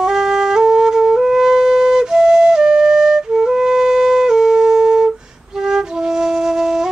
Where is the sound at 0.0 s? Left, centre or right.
Centre.